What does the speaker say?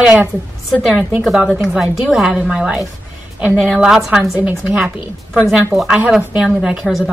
I have to sit there and think about the things that I do have in my life. And then a lot of times it makes me happy. For example, I have a family that cares about